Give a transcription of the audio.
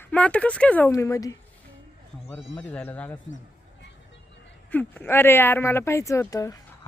मग आता कसं काय जाऊ मी मध्ये? वर मध्ये जायला जागाच नाही. अरे यार, मला पाहायचं होतं.